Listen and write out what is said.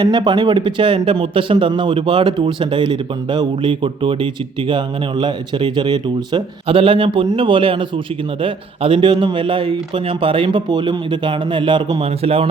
എന്നെ പണി പഠിപ്പിച്ച എന്റെ മുത്തശ്ശൻ തന്ന ഒരുപാട് ടൂൾസ് എന്റെ കയ്യിലിരിപ്പുണ്ട്. ഉളി, കൊട്ടുവടി, ചിറ്റിക, അങ്ങനെയുള്ള ചെറിയ ചെറിയ ടൂൾസ്. അതെല്ലാം ഞാൻ പൊന്നു പോലെയാണ് സൂക്ഷിക്കുന്നത്. അതിന്റെ ഒന്നും വില ഇപ്പം ഞാൻ പറയുമ്പോൾ പോലും ഇത് കാണുന്ന എല്ലാവർക്കും മനസ്സിലാവണം.